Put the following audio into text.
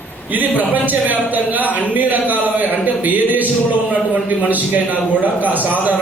ఇది ప్రపంచవ్యాప్తంగా అన్ని రకాల, అంటే ఏ దేశంలో ఉన్నటువంటి మనిషికైనా కూడా సాధారణ.